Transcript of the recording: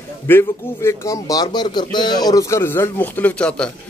बेवकूफ़ एक काम बार बार करता है और उसका रिजल्ट मुख्तलिफ चाहता है।